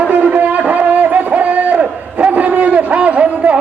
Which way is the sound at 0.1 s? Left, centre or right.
Right.